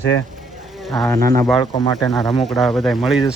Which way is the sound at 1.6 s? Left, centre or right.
Centre.